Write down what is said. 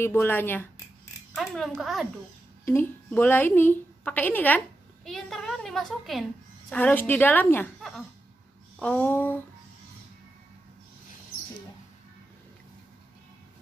Bolanya. Kan belum keaduk. Ini bola ini pakai ini kan? Iya, ntar kan dimasukin. Harus di dalamnya. Oh. Iya.